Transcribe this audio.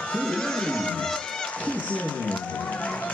Kissel.